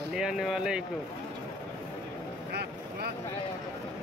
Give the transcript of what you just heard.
Lian alaikum.